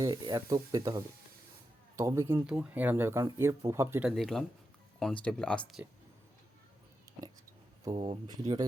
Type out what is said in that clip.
এত পেতে হবে, তবে কিন্তু এরম যাবে। কারণ এর প্রভাব যেটা দেখলাম, কনস্টেবল আসছে। নেক্সট, তো ভিডিওটা।